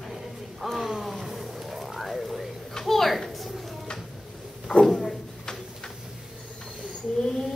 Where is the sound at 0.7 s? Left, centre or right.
Centre.